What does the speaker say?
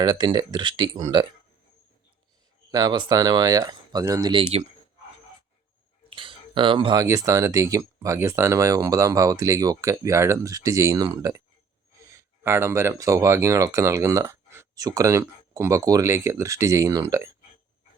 വ്യാഴത്തിന്റെ ദൃഷ്ടി ഉണ്ട്. ലാഭസ്ഥാനമായ 11ലേക്കും ഭാഗ്യസ്ഥാനത്തേക്കും ഭാഗ്യസ്ഥാനമായ 9-ാം ഭാവത്തിലേക്കും ഒക്കെ വ്യാഴം ദൃഷ്ടി ചെയ്യുന്നുമുണ്ട്. ആഡംബരം സൗഭാഗ്യങ്ങളൊക്കെ നൽകുന്ന ശുക്രനും കുംഭക്കൂറിലേക്ക് ദൃഷ്ടി ചെയ്യുന്നുണ്ട്.